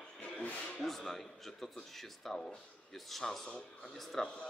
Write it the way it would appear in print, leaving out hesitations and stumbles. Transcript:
I uznaj, że to, co ci się stało, jest szansą, a nie stratą.